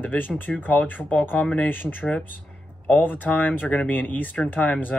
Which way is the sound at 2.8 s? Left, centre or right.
Left.